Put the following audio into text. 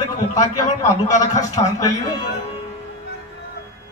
কোথা কি আমার পাদুকা রাখার স্থান পেলি না?